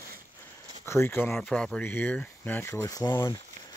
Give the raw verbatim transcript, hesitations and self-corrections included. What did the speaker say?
Creek on our property here, naturally flowing.